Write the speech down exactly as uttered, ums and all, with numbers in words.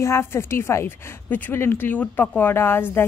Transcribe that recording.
We have fifty-five, which will include pakodas,